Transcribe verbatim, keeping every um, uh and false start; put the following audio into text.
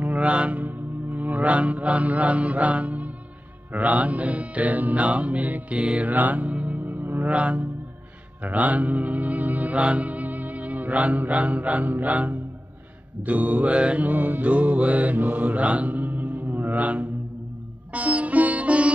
Run run run run run රනට නමකි run run run run run run run run දුවනු දුවනු run run.